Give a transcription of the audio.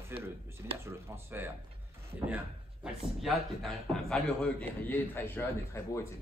Fait le séminaire sur le transfert. Eh bien, Alcibiade, qui est un valeureux guerrier très jeune et très beau, etc.,